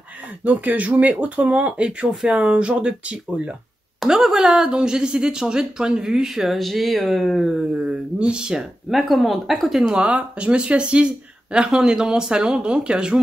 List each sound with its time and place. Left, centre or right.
0.4 s speech: right
4.1 s speech: centre
7.7 s speech: right
8.9 s speech: centre
9.9 s speech: right